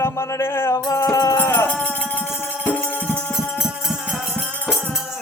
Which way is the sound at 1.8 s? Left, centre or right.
Left.